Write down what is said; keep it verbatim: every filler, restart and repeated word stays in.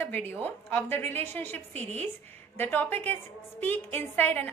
Video of the relationship series. The topic is Speak Inside and